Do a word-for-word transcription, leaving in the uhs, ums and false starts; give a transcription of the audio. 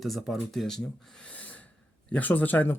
За пару тижнів. Якщо, звичайно,